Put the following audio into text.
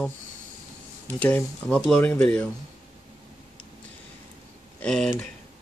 Okay, I'm uploading a video, and